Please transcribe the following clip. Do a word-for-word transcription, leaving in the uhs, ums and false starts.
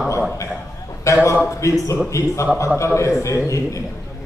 ร้อยแปดแต่ว่าวิสุทธิสัพพะกะเลเสหิเนี่ย